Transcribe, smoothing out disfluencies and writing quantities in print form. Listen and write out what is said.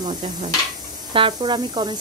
মজা হয়। তারপর আমি কমেন্ট।